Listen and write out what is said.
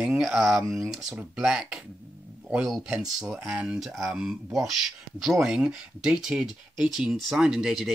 Sort of black oil pencil and wash drawing, signed and dated.